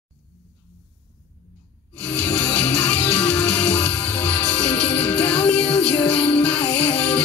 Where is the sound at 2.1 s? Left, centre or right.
Centre.